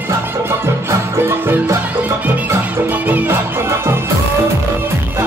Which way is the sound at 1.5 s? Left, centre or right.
Right.